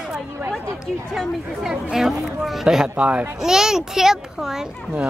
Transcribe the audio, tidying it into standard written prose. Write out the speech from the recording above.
What did you tell me this afternoon? They had 5. Then 2 points. Yeah.